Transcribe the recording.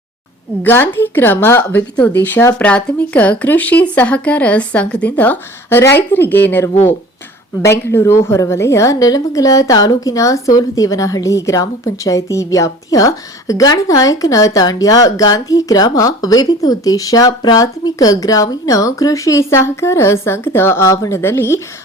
ಗಾಂಧಿ ಗ್ರಾಮ ವಿವಿಧೋದ್ದೇಶ ಪ್ರಾಥಮಿಕ ಕೃಷಿ ಸಹಕಾರ ಸಂಘದಿಂದ ರೈತರಿಗೆ ನೆರವು. ಬೆಂಗಳೂರು ಹೊರವಲಯ ನೆಲಮಂಗಲ ತಾಲೂಕಿನ ಸೋಲದೇವನಹಳ್ಳಿ ಗ್ರಾಮ ಪಂಚಾಯಿತಿ ವ್ಯಾಪ್ತಿಯ ಗಣನಾಯಕನ ತಾಂಡ್ಯ ಗಾಂಧಿ ಗ್ರಾಮ ವಿವಿಧೋದ್ದೇಶ ಪ್ರಾಥಮಿಕ ಗ್ರಾಮೀಣ ಕೃಷಿ ಸಹಕಾರ ಸಂಘದ ಆವರಣದಲ್ಲಿ.